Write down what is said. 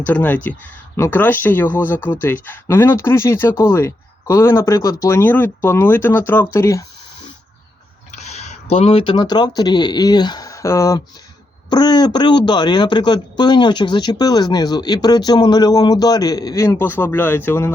Інтернеті. Ну, краще його закрутити. Ну, він відкручується коли? Коли ви, наприклад, плануєте на тракторі і при ударі, наприклад, пеньочок зачепили знизу, і при цьому нульовому ударі він послабляється, вони.